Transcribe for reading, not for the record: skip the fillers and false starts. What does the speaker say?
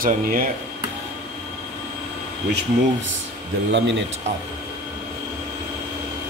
Here, which moves the laminate up.